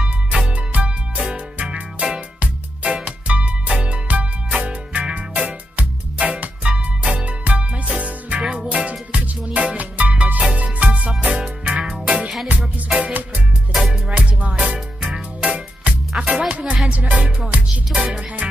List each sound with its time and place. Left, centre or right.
0.0 s music: right
12.4 s music: right
14.7 s music: centre
18.4 s music: right